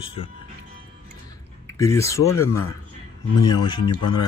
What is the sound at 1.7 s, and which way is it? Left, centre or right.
Speech, centre.